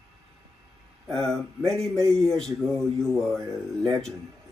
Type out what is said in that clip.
Many, many years ago, you were a legend.